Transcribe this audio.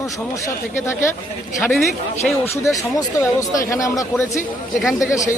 সমস্যা থেকে থাকে শারীরিক, সেই ওষুধের সমস্ত ব্যবস্থা এখানে আমরা করেছি। এখান থেকে সেই।